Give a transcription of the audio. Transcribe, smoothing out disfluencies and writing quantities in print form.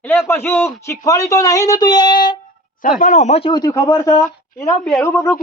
એટલે કશું શીખવાડ્યું તો નહીં ને તું એ? સરપંચ, આમાં શું થયું ખબર છે? એના બેડું બબડું.